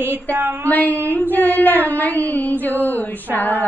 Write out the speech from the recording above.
Manjula Manjusha.